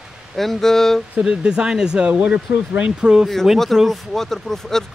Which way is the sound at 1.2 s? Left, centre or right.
Centre.